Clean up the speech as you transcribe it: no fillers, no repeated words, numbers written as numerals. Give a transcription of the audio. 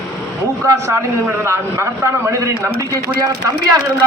மு.க. ஸ்டாலின் என்கிற மகத்தான மனிதரின் நம்பிக்கைக்குரிய தம்பியாக இருந்தார்.